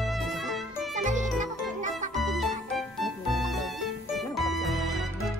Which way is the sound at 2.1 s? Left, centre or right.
Centre.